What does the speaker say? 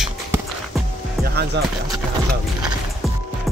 Your hands up. Your hands up.